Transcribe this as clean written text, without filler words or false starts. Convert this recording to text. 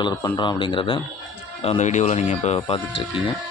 Colour பண்ணுறோம் அப்படிங்கிறத அந்த வீடியோவில் நீங்கள் இப்போ பார்த்துட்ருக்கீங்க.